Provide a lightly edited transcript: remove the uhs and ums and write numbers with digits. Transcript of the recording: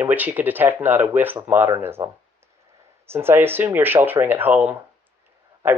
in which he could detect not a whiff of modernism. Since I assume you're sheltering at home, I